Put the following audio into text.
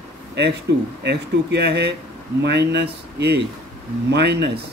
X2 क्या है, minus ए minus.